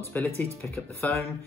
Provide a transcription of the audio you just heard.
Responsibility to pick up the phone.